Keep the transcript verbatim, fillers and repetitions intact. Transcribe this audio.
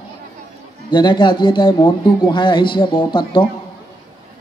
যেনেকৈ আজি এতিয়া মনটো গোহাঁই আহিছে বৰপাত্ৰ।